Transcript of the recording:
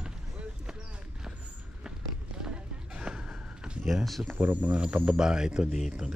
Yes, puro mga pambabae ito dito.